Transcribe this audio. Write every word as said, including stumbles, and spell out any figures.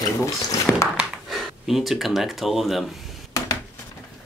Cables. We need to connect all of them.